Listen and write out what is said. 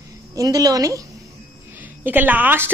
ఇందులోని ఇక లాస్ట్.